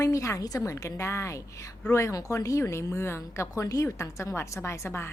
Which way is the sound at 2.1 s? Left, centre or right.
Left.